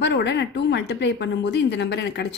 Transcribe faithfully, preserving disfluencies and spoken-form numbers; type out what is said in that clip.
நம்பரோட நான் two multiply பண்ணும்போது இந்த நம்பர் எனக்கு கிடச்சி.